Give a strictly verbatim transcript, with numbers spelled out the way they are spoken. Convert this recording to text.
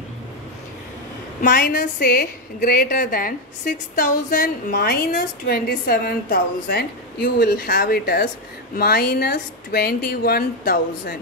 Minus A greater than six thousand minus twenty-seven thousand, you will have it as minus twenty-one thousand.